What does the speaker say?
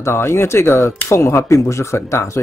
到啊，因为这个缝的话并不是很大，所以。